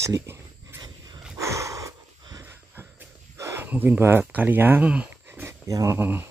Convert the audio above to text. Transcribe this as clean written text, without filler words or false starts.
Asli. Mungkin buat kalian yang